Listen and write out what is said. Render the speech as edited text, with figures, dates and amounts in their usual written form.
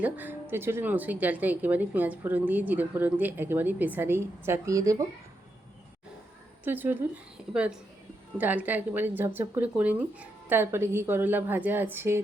তো চলুন মুসুরির ডালটা একেবারে পেঁয়াজ ফোড়ন দিয়ে জিরে ফোড়ন দিয়ে একেবারেই প্রেসারেই চাপিয়ে দেবো। তো চলুন এবার ডালটা একেবারে ঝপঝপ করে করে নিই। তারপরে ঘি করলা ভাজা আছে।